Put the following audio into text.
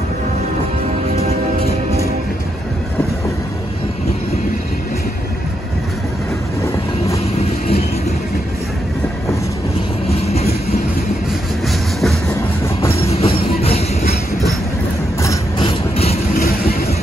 (no speech)